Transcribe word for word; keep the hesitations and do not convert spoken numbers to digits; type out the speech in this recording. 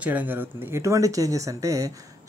చేయడం జరుగుతుంది. ఎటువంటి చేంజెస్ అంటే